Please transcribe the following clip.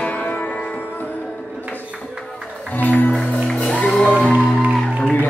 Thank you, everyone.